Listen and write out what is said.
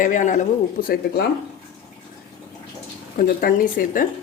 தேவையான அளவு உப்பு சேர்த்துக்கலாம். கொஞ்சம் தண்ணி சேர்த்து.